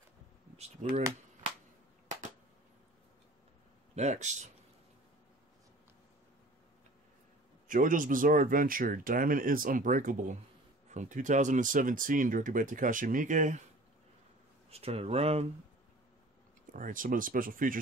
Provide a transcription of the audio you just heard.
Just the Blu-ray. Next, JoJo's Bizarre Adventure, Diamond is Unbreakable, from 2017, directed by Takashi Miike. Just turn it around. Alright, some of the special features.